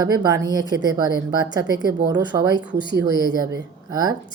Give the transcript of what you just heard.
বানিয়ে খেতে পারেন, বাচ্চা থেকে বড় সবাই খুশি হয়ে যাবে। আর।